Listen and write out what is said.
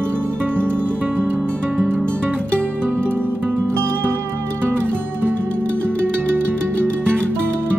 (no speech)